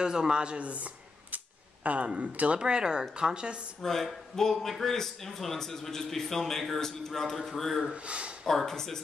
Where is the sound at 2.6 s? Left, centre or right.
Centre.